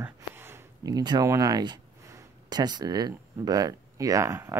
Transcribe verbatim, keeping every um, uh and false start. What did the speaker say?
You can tell when I tested it, but yeah.